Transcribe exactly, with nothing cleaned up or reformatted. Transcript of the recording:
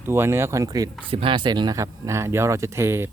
ตัวเนื้อคอนกรีต สิบห้า เซนนะครับนะฮะเดี๋ยวเราจะเท